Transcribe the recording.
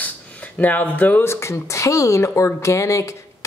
Now, those contain organic